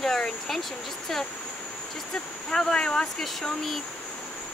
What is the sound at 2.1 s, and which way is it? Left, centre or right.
Speech, centre.